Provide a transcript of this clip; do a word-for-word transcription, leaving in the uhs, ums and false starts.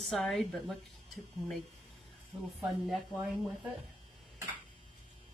Side, but look to make a little fun neckline with it.